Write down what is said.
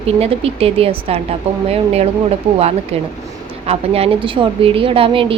പിന്നെ അത് പിറ്റേ ദിവസമാണ് കേട്ടോ. അപ്പോൾ ഉമ്മയും ഉണ്ണികളും കൂടെ പോവാൻ നിൽക്കുകയാണ്. അപ്പോൾ ഞാനിത് ഷോർട്ട് വീഡിയോ ഇടാൻ വേണ്ടി.